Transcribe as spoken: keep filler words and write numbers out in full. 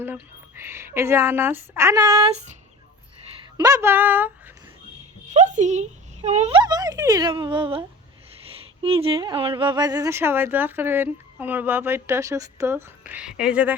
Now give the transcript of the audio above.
এই যে আনাস, আনাস বাবা, ফুসি আমার বাবা, এই আমার বাবা, এই যে আমার বাবা যেন সবাই দোয়া করবেন, আমার বাবা একটু অসুস্থ। এই যে।